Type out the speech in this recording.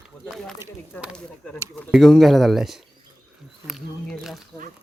घेऊन घ्यायला चाललायस?